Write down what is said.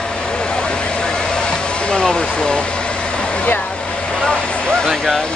It went over slow. Yeah. Thank God.